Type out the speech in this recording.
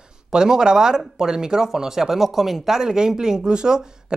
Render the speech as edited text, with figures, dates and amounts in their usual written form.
Podemos grabar por el micrófono, o sea, podemos comentar el gameplay incluso.